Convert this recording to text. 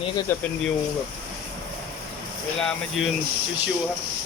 นี้ก็จะเป็นวิวแบบ เวลามายืนชิวๆครับ